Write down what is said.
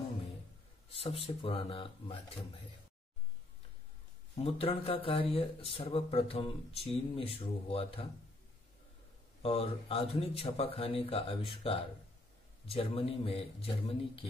में सबसे पुराना माध्यम है। मुद्रण का कार्य सर्वप्रथम चीन में शुरू हुआ था और आधुनिक छापाखाने का आविष्कार जर्मनी में जर्मनी के।